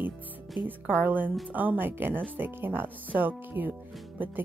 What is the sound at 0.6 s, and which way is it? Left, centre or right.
Speech, right.